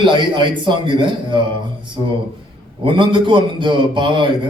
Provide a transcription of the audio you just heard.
ಐದು ಸಾಂಗ್ ಇದೆ. ಸೊ ಒಂದೊಂದಕ್ಕೂ ಒಂದೊಂದು ಭಾವ ಇದೆ.